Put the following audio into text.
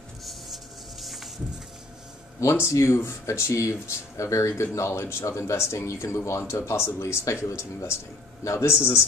Once you've achieved a very good knowledge of investing, you can move on to possibly speculative investing. Now, this is a